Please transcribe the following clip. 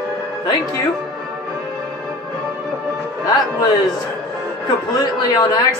Thank you. That was completely on accident.